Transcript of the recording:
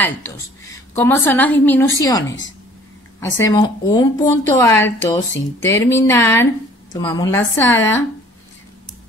Altos. ¿Cómo son las disminuciones? Hacemos un punto alto sin terminar, tomamos la lazada.